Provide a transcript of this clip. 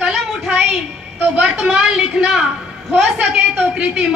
कलम उठाई तो वर्तमान लिखना, हो सके तो कृति।